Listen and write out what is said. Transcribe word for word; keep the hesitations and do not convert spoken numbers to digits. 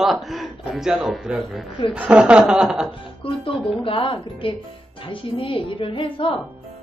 공짜는 없더라고요. 그렇죠. 그리고 또 뭔가 그렇게 자신이 일을 해서.